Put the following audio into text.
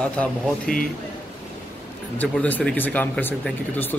साथ आप बहुत ही ज़बरदस्त तरीके से काम कर सकते हैं, क्योंकि दोस्तों।